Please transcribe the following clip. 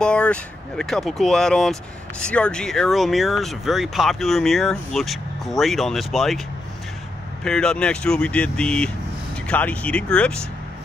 Bars, got a couple cool add-ons. CRG Aero mirrors, very popular mirror, looks great on this bike. Paired up next to it, we did the Ducati heated grips.